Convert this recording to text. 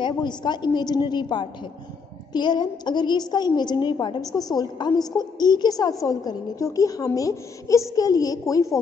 है वो इसका इमेजिनरी पार्ट है। क्लियर है? अगर ये इसका इमेजिनरी पार्ट है, इसको सोल्व, हम इसको ई के साथ सोल्व करेंगे क्योंकि हमें इसके लिए कोई।